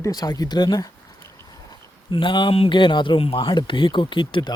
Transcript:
ಆಗಿದ್ರೇ ನಮಗೇನಾದರೂ ಮಾಡಬೇಕು ಕಿತ್ತು.